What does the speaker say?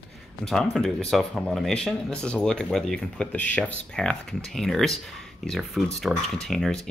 I'm Tom from Do-It-Yourself Home Automation, and this is a look at whether you can put the Chef'sPath containers, these are food storage containers,